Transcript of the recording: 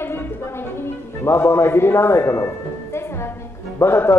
ما بانگیری نمی‌کنم. بخیر.